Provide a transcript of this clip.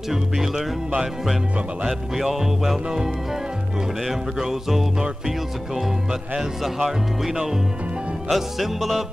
To be learned, my friend, from a lad we all well know, who never grows old nor feels a cold, but has a heart we know, a symbol of.